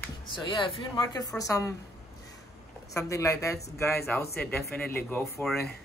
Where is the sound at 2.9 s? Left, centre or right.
Centre.